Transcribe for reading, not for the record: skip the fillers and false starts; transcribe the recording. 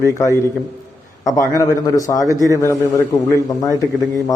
വീക്കായിരിക്കും. അപ്പം അങ്ങനെ വരുന്നൊരു സാഹചര്യം വരുമ്പോൾ ഇവർക്ക് ഉള്ളിൽ നന്നായിട്ട് കിടുങ്ങുകയും.